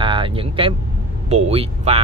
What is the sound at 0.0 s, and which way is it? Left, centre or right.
Vehicle, centre.